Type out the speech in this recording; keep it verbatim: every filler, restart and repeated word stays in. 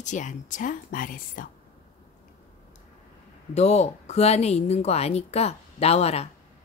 않자 말했어. 너 그 안에 있는 거 아니까 나와라.